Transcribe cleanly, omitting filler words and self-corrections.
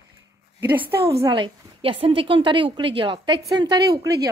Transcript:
Kde jste ho vzali? Já jsem teďkon tady uklidila. Teď jsem tady uklidila.